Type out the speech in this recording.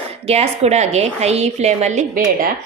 Gas ಕೂಡ ಹಾಗೆ high ಫ್ಲೇಮಲ್ಲಿ ಬೇಡ.